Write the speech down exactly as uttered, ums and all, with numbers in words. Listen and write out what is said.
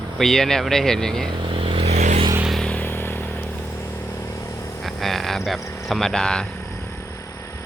ปีเนี่ยไม่ได้เห็นอย่างนี้ อ่าอ่าแบบธรรมดา